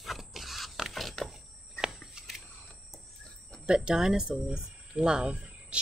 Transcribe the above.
But dinosaurs love